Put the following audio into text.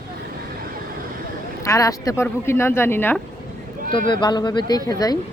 আর আসতে পারবো কি না জানি না, তবে ভালোভাবে দেখে যাই।